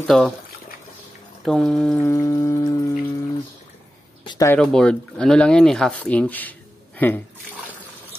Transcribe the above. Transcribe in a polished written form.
Itong styroboard, ano lang yan eh, half inch.